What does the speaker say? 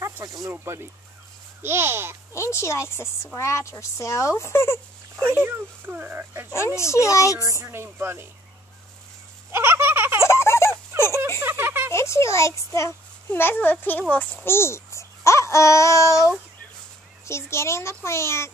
Hops like a little bunny. Yeah. And she likes to scratch herself. Are you good? Is your name And she likes Baby or is your name Bunny? And she likes to mess with people's feet. Uh-oh. She's getting the plant.